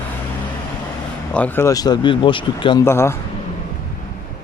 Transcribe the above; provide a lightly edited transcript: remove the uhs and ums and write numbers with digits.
Arkadaşlar, bir boş dükkan daha.